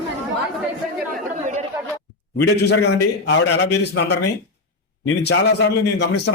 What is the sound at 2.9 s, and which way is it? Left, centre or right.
A man's voice, left.